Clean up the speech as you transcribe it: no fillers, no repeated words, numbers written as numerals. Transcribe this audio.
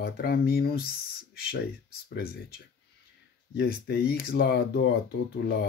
Patra minus 16. Este x la a doua totul la